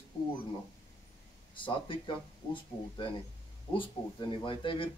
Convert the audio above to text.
Urnu. Satika Uzpūteni. Uzpūteni, vai tev ir